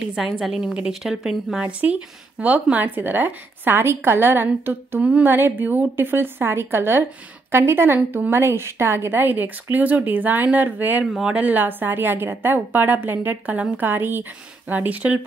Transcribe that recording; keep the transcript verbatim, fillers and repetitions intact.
ಡಿಸೈನ್ಸಲ್ಲಿ ನಿಮಗೆ digital print ಮಾಡಿಸಿ work ಮಾಡಿಸಿದ್ದಾರೆ. ಸ್ಯಾರಿ ಕಲರ್ ಅಂತೂ ತುಂಬಾ ಬ್ಯೂಟಿಫುಲ್ ಸ್ಯಾರಿ ಕಲರ್, ಖಂಡಿತ ನಂಗೆ ತುಂಬಾ ಇಷ್ಟ ಆಗಿದೆ. ಇದು exclusive designer wear model sari ಆಗಿರುತ್ತೆ. Uppada blended Kalamkari digital.